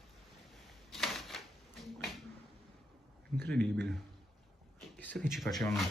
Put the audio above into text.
Incredibile. Chissà che ci facevano.